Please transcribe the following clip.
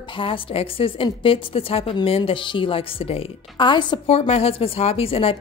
Past exes and fits the type of men that she likes to date. I support my husband's hobbies and I've